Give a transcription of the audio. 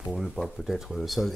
Pour ne pas peut-être ça.